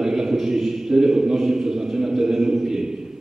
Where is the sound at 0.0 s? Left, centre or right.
Centre.